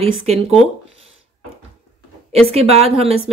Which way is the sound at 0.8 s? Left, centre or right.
Right.